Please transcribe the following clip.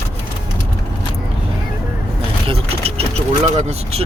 네, 계속 쭉쭉쭉쭉 올라가는 수치.